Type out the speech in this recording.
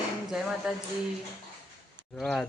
જય માતાજી. જો.